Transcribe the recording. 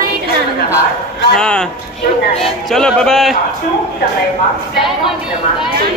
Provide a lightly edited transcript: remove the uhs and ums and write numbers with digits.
हाँ चलो, bye bye.